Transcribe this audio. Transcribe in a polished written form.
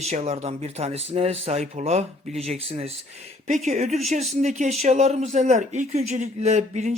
Eşyalardan bir tanesine sahip olabileceksiniz. Peki ödül içerisindeki eşyalarımız neler? İlk öncelikle birinci